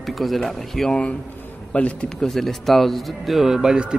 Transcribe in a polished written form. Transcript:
Típicos de la región, bailes típicos del estado, bailes típicos.